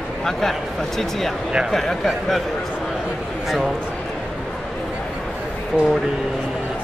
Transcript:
Okay, for TTL. Yeah. Okay, perfect. So for the